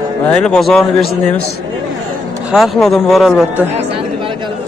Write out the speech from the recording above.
Mayli, bozorini bersin deymiz. Har xil odam bor albatta.